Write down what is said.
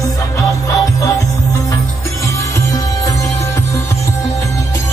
(no speech)